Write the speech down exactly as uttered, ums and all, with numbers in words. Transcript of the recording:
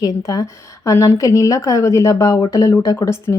ಅಂತ. ನನ್ನ ಕೈಲಿ ನಿಲ್ಲಕ್ಕಾಗೋದಿಲ್ಲ, ಬಾ ಹೋಟೆಲಲ್ಲಿ ಊಟ ಕೊಡಿಸ್ತೀನಿ.